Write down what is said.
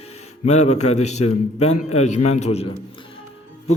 Merhaba kardeşlerim, ben Ercüment Hoca.